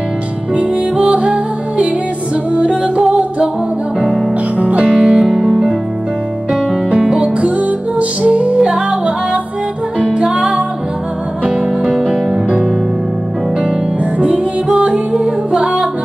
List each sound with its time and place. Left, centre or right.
0.6 s music: right
2.5 s music: right
4.6 s music: right
4.9 s music: centre
5.2 s music: centre
6.9 s music: right
8.5 s music: centre
11.9 s music: centre
14.2 s music: right